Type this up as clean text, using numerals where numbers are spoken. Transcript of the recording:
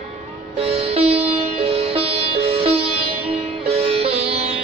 (no speech)